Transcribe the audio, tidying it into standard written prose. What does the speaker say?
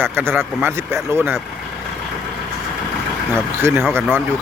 จากกันทรลักษ์ประมาณ 18 โลนะครับ คืนนี้เฮาก็นอนอยู่